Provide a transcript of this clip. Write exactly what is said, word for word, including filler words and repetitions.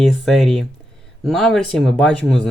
Серії. На аверсі ми бачимо.